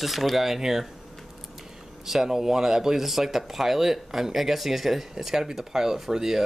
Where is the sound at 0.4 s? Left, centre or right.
Centre.